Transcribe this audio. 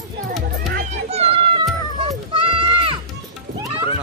मित्रांनो.